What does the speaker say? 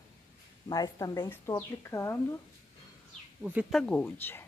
Mas também estou aplicando o Vitagold.